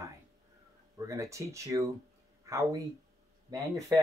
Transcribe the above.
We're going to teach you how we manufacture.